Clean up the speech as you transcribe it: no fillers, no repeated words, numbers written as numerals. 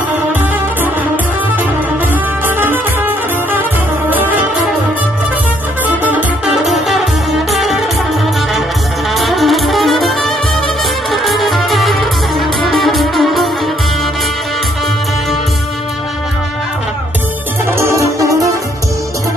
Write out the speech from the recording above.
(no speech)